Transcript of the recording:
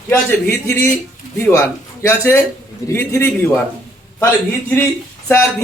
কি আছে? V3 V1। কি আছে? V3 V1। তাহলে V3 sir.